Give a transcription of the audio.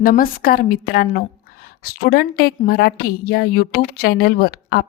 नमस्कार मित्रांनो, student take Marathi या यूट्यूब चॅनलवर.